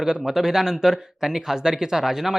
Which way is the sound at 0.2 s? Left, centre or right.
Centre.